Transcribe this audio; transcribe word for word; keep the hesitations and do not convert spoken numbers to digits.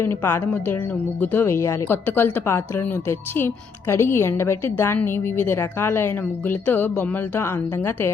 పాదముద్రలను ముగ్గుతో వేయాలి. కొత్త కొలత పాత్రలను తెచ్చి కడిగి ఎండబెట్టి దాన్ని వివిధ రకాలైన ముగ్గులతో, బొమ్మలతో అందంగా తయారు.